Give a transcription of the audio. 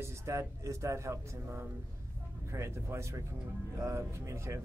His dad helped him create a device where he can communicate with.